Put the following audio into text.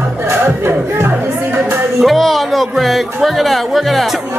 Go on, little Greg. Work it out, work it out.